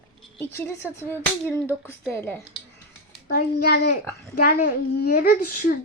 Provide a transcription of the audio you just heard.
İkili satılıyordu 29 TL. Ben yani yere düşürdüm.